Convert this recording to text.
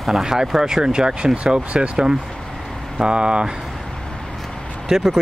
On a high pressure injection soap system. Typically